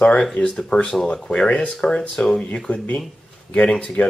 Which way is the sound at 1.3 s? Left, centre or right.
Centre.